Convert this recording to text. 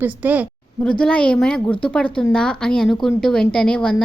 చూపిస్తే మృదుల ఏమైనా గుర్తుపడుతుందా అని అనుకుంటూ వెంటనే.